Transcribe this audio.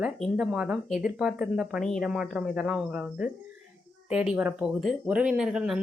இந்த மாதம் எதிர்பார்த்திருந்த பணி இடமாற்றம் இதெல்லாம் உங்களை வந்து தேடி வரப்போகுது. உறவினர்கள்.